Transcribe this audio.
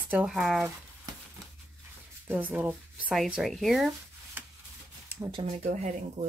Still have those little sides right here, which I'm going to go ahead and glue.